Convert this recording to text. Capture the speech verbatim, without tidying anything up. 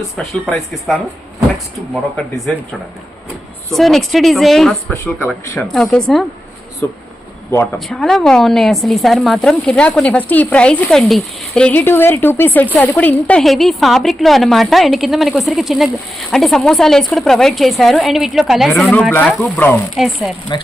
Special price కి ఇస్తాను. Next మరొక డిజైన్ చూడండి. So next design. Special collection. Okay sir. So bottom. చాలా బాగున్నాయి అసలు. ఈసారి మాత్రం కిర్రాక్ ఉన్నాయి. ఫస్ట్ ఈ ప్రైస్ కండి, ready to wear two piece sets, అది కూడా ఇంత హెవీ ఫ్యాబ్రిక్ లో అనమాట. అండ్ కింద మనకి వచ్చరికి చిన్న అంటే సమోసాలు వేసి కూడా ప్రొవైడ్ చేశారు. అండ్ వీటిలో colours maroon, black, brown. Yes sir. Next.